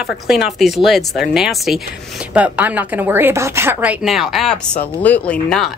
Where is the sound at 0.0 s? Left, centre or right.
Centre.